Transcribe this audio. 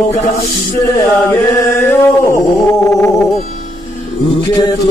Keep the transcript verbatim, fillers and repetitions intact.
貸してあげよう。受け取